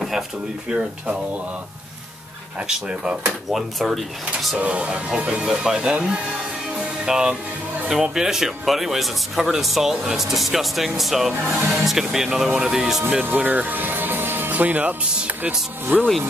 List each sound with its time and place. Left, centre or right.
0.7 s speech: right
2.7 s speech: centre
3.5 s speech: centre
4.6 s speech: right
7.1 s speech: centre
13.2 s speech: right